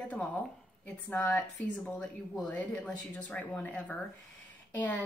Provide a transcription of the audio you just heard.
Get them all. It's not feasible that you would unless you just write one ever. And